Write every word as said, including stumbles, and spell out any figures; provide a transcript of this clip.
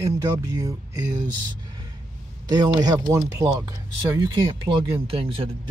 M W is they only have one plug, so you can't plug in things at a